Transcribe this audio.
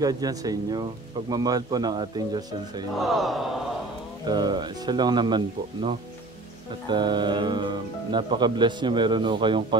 God yan sa inyo. Pagmamahal po ng ating Diyos yan sa inyo. At isa lang naman po, no? At napaka-bless nyo, meron ho kayong